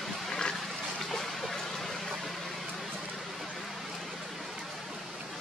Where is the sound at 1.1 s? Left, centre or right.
Centre.